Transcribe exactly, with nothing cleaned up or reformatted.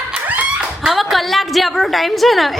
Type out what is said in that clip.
હવે કલાક જે આપણો ટાઈમ છે ને.